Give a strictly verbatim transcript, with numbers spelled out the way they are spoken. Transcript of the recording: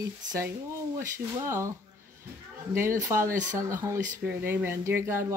Say, oh, wish you well. In the name of the Father, the Son, and the Holy Spirit. Amen. Dear God,